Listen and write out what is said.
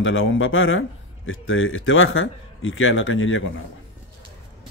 La bomba para, baja y queda la cañería con agua.